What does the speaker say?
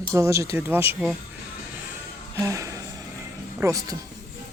Залежить від вашого росту.